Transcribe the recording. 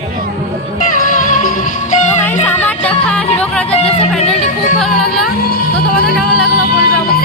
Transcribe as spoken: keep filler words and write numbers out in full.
তো গাইস, আমার দেখা হীরক রাজার দেশে প্যান্ডেলটি খুব ভালো লাগলো। তো তোমাদের কেমন লাগলো বলবে অবশ্যই।